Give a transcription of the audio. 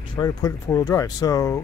Try to put it in four-wheel drive. So